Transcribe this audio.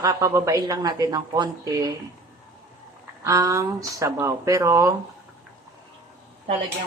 Pababain lang natin ng konti ang sabaw. Pero, lalagyan